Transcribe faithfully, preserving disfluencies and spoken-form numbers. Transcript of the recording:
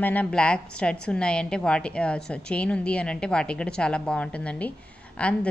ఏమైనా black studs ఉన్నాయంటే వాటి చైన్ ఉంది అని అంటే వాటికి కూడా చాలా బాగుంటుందండి. అండ్.